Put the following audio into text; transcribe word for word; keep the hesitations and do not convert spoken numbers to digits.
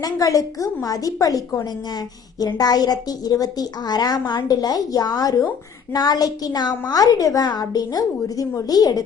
எண்ணங்களுக்கு மதிப்பளிக்கணுங்க. இரண்டாயிரத்தி இருபத்தி ஆறாம் ஆண்டுல யாரும் நாளைக்கு நான் மாறிடுவேன் அப்படின்னு உறுதிமொழி எடுக்க.